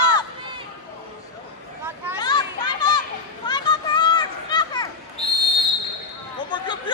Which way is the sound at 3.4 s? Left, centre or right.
Centre.